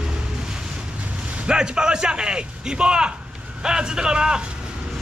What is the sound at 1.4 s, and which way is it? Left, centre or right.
A man's voice, right.